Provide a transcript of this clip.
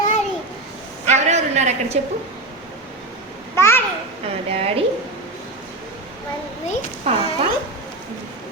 ఎవరెవరు ఉన్నారు అక్కడ చెప్పు. డాడీ, మమ్మీ, పాప.